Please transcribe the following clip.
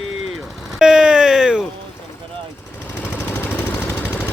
Dev.